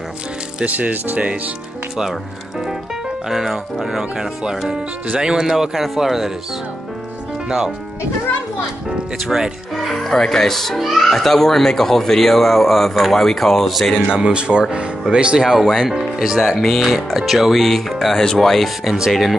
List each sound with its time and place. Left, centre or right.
0.7 s speech: right
3.3 s speech: centre; by 5.5 s right
5.5 s speech: centre
7.4 s speech: centre
9.2 s speech: centre
9.8 s a child's voice: centre
14.1 s speech: right
15.5 s speech: centre
16.0 s a child's voice: centre
18.9 s speech: centre